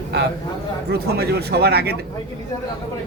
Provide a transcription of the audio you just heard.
প্রথমে যেমন সবার আগে।